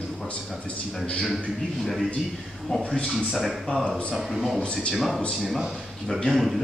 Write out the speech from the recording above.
Je crois que c'est un festival jeune public, vous l'avez dit, en plus qui ne s'arrête pas simplement au 7e art, au cinéma, qui va bien au-delà.